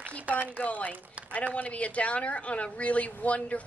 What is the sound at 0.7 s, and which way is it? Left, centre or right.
Speech, left.